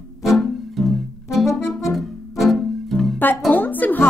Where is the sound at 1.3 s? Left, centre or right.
Centre.